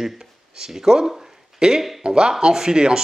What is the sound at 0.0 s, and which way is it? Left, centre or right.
Speech, centre.